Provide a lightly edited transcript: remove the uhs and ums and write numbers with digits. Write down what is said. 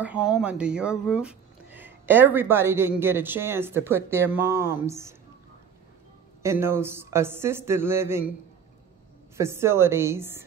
Home, under your roof. Everybody didn't get a chance to put their moms in those assisted living facilities.